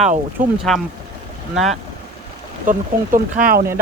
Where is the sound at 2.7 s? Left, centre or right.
Right.